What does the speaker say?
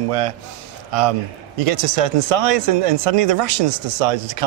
Where you get to a certain size and suddenly the Russians decided to come.